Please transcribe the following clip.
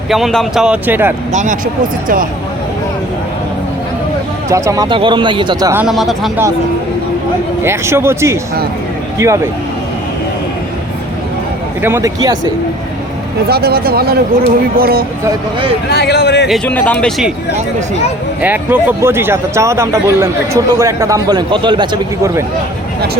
কেমন দাম চাওয়া হচ্ছে এটার? দাম 125 চাওয়া। চাচা মাথা গরম নাকি চাচা? না না, মাথা ঠান্ডা আছে। 125? হ্যাঁ। কিভাবে? এটার মধ্যে কি আছে? যাতে বাতে ভালো না, গরু খুবই বড়। এই জন্য দাম বেশি। দাম বেশি। 1,25,000। আচ্ছা, চাওয়া দামটা বললেন তো, ছোট করে একটা দাম বলেন, কত হলে বেচা বিক্রি করবেন? 100।